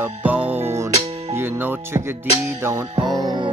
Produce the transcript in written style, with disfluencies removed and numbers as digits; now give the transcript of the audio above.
Bone. You know Trigga D don't own.